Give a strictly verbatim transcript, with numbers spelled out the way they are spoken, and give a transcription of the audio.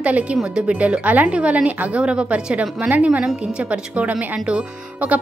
తలకి ముద్దు బిడ్డలు. అలాంటి వాళ్ళని అగౌరవపరచడం మనల్ని మనం కించపరచుకోవడమే అంటూ ఒక.